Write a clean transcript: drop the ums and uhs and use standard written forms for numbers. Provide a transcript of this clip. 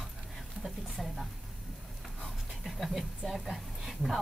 またピチされた。ほっぺたがめっちゃ赤い。顔。